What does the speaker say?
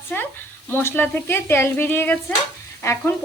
মশলা থেকে তেল বেরিয়ে গেছে। এখন।